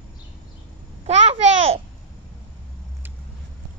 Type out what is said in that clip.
Kathy!